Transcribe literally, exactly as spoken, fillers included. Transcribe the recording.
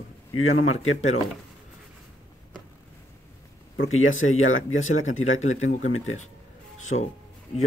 Yo ya no marqué, pero porque ya sé, ya, la, ya sé la cantidad que le tengo que meter. So, yo.